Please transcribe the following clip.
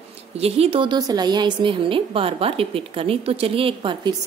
यही दो दो सिलाइयां इसमें हमने बार बार रिपीट करनी। तो चलिए एक बार फिर से।